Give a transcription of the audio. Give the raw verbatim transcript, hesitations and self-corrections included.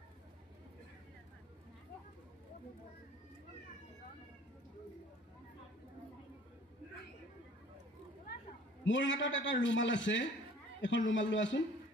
মোৰ হাতত এটা ৰুমাল আছে, এখন ৰুমাল লোৱাচোন।